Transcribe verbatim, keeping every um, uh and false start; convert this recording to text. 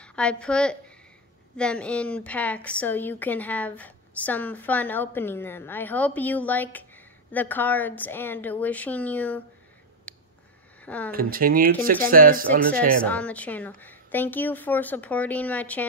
I put them in packs so you can have some fun opening them. I hope you like the cards and wishing you um, Continued, continued success, on the channel. success on the channel. Thank you for supporting my channel.